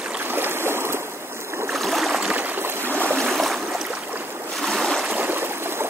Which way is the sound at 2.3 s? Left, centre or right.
Right.